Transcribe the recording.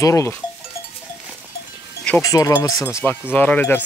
Zor olur. Çok zorlanırsınız. Bak zarar edersiniz.